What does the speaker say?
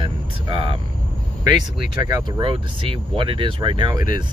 And basically check out the road to see what it is right now. It is